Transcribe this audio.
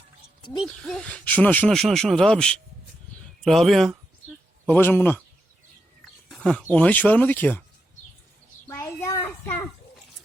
Bitti. Şuna şuna şuna şuna Rabiş. Rabia. Babacım buna. Heh, ona hiç vermedik ya. Bayılacağım.